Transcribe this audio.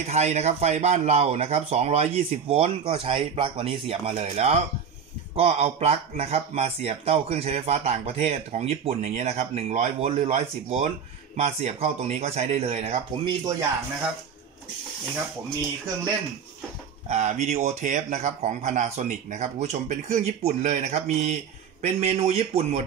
ไทยนะครับ ไฟบ้านเรานะครับ220 โวลต์ก็ใช้ปลั๊กตัวนี้เสียบมาเลยแล้ว ก็เอาปลั๊กนะครับมาเสียบเต้าเครื่องใช้ไฟฟ้าต่างประเทศของญี่ปุ่นอย่างเงี้ยนะครับ100 โวลต์หรือ110 โวลต์มาเสียบเข้าตรงนี้ก็ใช้ได้เลยนะครับ ผมมีตัวอย่างนะครับ นี่ครับผมมีเครื่องเล่น วิดีโอเทปนะครับของ Panasonic นะครับคุณผู้ชมเป็นเครื่องญี่ปุ่นเลยนะครับ มีเป็นเมนูญี่ปุ่นหมด